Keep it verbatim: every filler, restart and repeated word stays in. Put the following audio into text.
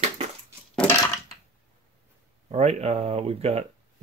All right, uh, we've got